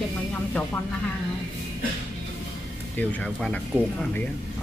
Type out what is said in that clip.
មកញ៉ាំច្រហ្វាន់ណាស់ ទៀវឆៅហ្វាន់អាគោកហ្នឹងនេះ។